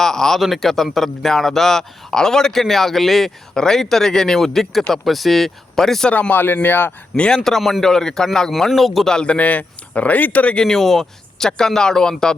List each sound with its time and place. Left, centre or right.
0.0 s speech: centre
6.1 s speech: left
6.3 s speech: left
7.2 s speech: centre
9.1 s speech: centre